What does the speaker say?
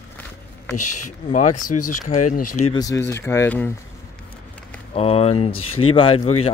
Ich mag Süßigkeiten, ich liebe Süßigkeiten. Und ich liebe halt wirklich